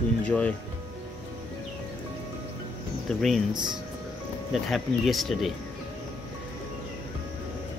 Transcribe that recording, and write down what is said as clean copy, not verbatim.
Enjoy the rains that happened yesterday.